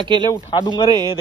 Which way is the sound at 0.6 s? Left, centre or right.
Centre.